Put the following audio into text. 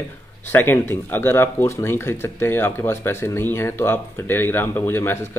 Second thing, अगर आप course नहीं खरीद सकते हैं, आपके पास पैसे नहीं हैं, तो आप टेलीग्राम पे मुझे मैसेज कर।